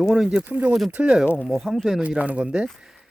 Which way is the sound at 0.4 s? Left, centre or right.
Right.